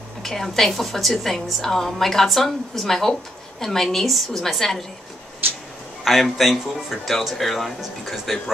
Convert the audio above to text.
Okay, I'm thankful for two things. My godson, who's my hope, and my niece, who's my sanity. I am thankful for Delta Airlines because they brought